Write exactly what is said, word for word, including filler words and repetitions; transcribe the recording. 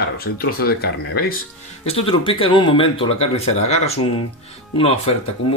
El trozo de carne, ¿veis? Esto te lo pica en un momento la carnicera. Agarras un, una oferta como